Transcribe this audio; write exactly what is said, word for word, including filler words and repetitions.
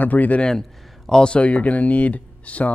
Breathe it in. Also, you're gonna need some.